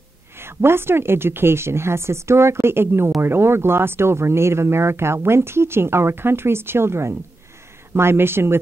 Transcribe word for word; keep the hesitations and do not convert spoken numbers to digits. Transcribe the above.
Western education has historically ignored or glossed over Native America when teaching our country's children. My mission with